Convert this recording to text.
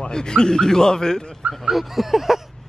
You love it.